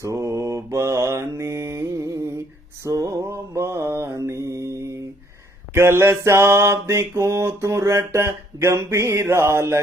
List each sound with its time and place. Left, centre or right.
0.0 s mantra: right